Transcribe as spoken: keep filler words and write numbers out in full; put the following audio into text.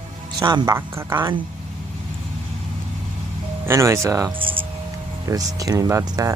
Sean Bakakan. Anyways, uh, just kidding about that.